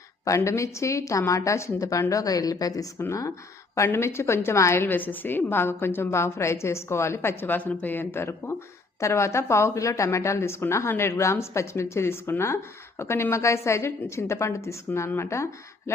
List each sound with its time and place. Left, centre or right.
0.3 s speech: left
3.1 s speech: left
3.8 s a woman's voice: left